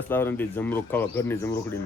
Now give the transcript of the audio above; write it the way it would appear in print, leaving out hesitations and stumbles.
જમરૂખ ખાવા, ઘરની જમરૂખડી.